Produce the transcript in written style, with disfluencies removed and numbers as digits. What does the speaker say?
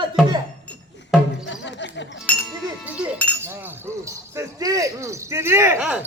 திதி. திதி, திதி. சிருஷ்டி, திதி.